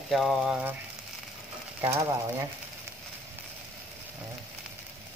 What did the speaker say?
Cho cá vào nhé.